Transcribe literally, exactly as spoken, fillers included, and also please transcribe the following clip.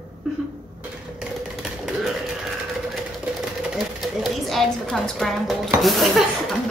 If, if these eggs become scrambled, I'm